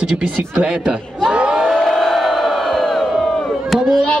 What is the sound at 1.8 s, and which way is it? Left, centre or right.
Crowd, centre.